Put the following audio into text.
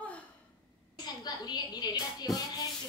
세상과 우리의 미래를 배워야 할.